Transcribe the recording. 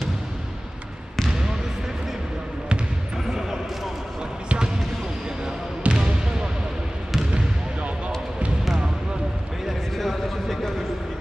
Ben orada step diye biliyorum. Bak bir saat gibi oldu gene. Beyler geçen hafta için tekrar görüşürüz.